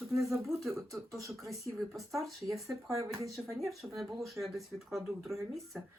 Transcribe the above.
Щоб не забути, от то, що красивий постарше, я все пхаю в один шифоньєр, щоб не було, що я десь відкладу в друге місце.